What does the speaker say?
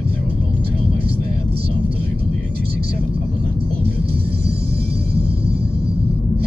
There are long tailbacks there this afternoon on the A267. Other than that, all good.